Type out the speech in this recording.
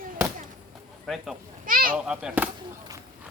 Right hook. Oh, upper.